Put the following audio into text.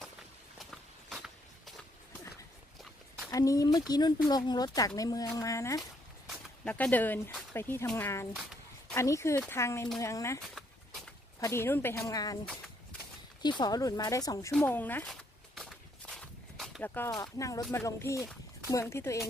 อันนี้เมื่อกี้นุ่นเพิ่งลงรถจากในเมืองมานะ แล้วก็เดินไปที่ทำงาน อันนี้คือทางในเมืองนะ พอดีนุ่นไปทำงาน ที่ฝอหลุนมาได้2 ชั่วโมงนะ แล้วก็นั่งรถมาลงที่เมืองที่ตัวเอง